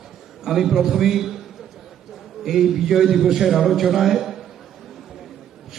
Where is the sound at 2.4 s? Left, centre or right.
Centre.